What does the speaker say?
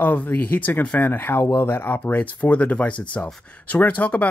of the heatsink and fan and how well that operates for the device itself. So we're going to talk about